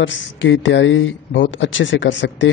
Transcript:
की तैयारी बहुत अच्छे से कर सकते।